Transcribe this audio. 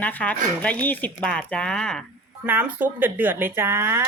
นะคะถุงละ20 บาทจ้า น้ำซุปเดือดๆเลยจ้า